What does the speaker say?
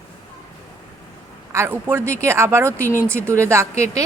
আর উপর দিকে আবারও 3 ইঞ্চি দূরে দাগ কেটে।